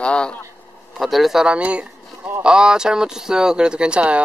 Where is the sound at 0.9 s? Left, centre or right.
Centre.